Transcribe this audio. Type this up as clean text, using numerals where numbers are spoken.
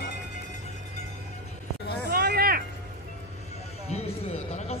ユース田中。